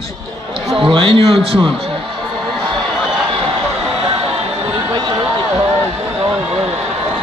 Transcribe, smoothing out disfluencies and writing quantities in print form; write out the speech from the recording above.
Right, in your own time.